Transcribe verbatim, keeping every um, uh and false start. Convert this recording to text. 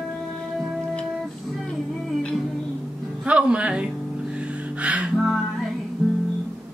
Oh my.